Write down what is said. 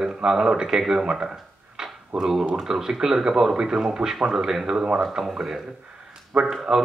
நான் அதனால் அவர்கிட்ட கேட்கவே மாட்டேன். ஒருத்தர் சிக்கல் இருக்கப்ப அவர் போய் திரும்ப புஷ் பண்ணுறதுல எந்த விதமான அர்த்தமும் கிடையாது. பட் அவர்.